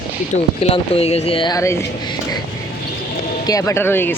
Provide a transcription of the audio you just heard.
একটু ক্লান্ত হয়ে গেছে। আর এই ক্যাপাটা রয়ে গেছে।